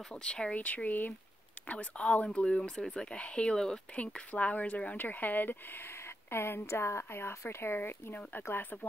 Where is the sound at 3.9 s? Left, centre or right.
Left.